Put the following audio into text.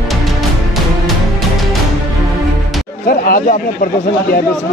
Sir, आज आपने प्रदर्शन किया है।